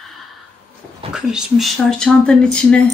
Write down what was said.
Karışmışlar çantanın içine.